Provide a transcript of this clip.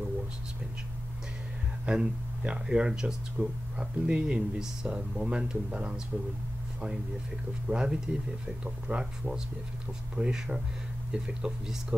Wall suspension. And yeah, here just to go rapidly in this momentum balance, we will find the effect of gravity, the effect of drag force, the effect of pressure, the effect of viscous.